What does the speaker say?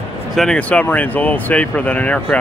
Sending a submarine is a little safer than an aircraft.